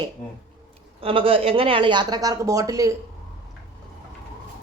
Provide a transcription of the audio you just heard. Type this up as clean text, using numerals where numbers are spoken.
നമുക്ക് എങ്ങനെയാണ് യാത്രക്കാർക്ക് ബോട്ടിൽ?